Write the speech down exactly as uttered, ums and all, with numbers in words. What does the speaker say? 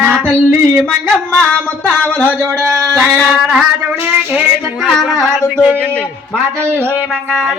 నా తల్లి మంగమ్మ ముత్తావల జోడ. చక్కాల జవుడికి చక్కాల దుద్దు మా తల్లి మంగ.